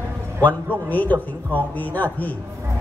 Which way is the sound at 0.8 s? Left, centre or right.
Left.